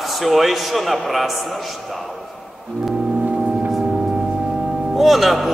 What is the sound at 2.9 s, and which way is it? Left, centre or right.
Organ, centre.